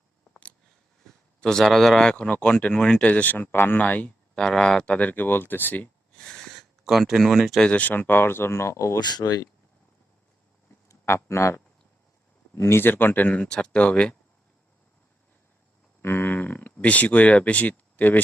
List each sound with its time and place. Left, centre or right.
1.4 s speech: centre
2.0 s speech: centre
6.1 s a sound: centre
7.6 s speech: centre; by 9.0 s left
9.0 s speech: left
10.7 s a sound: left
11.0 s speech: left; by 14.2 s centre
16.0 s speech: left